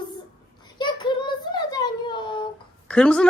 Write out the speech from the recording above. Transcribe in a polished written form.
Ya kırmızı neden yok? Kırmızı.